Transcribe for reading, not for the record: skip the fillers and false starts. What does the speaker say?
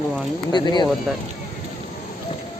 தண்ணி வரல.